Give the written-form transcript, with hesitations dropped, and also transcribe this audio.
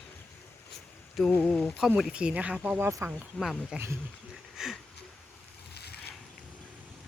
ดูข้อมูลอีกทีนะคะ เพราะว่าฟังเข้ามาเหมือนกัน